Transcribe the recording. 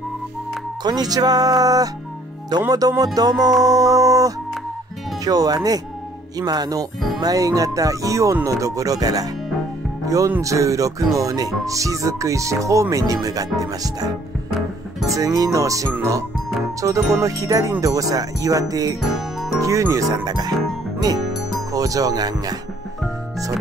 こんにちは。どうもどうもどうも。今日はね、今の前方イオンのところから46号ね、雫石方面に向かってました。次の信号、ちょうどこの左のとこさ、岩手牛乳さんだかね、工場があんが、そ